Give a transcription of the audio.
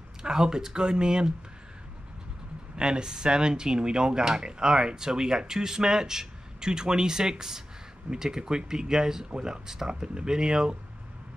I hope it's good, man. And a 17, we don't got it. All right, so we got 2 smash, 226. Let me take a quick peek, guys, without stopping the video.